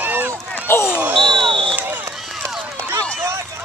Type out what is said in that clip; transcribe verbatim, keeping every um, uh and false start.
Oh!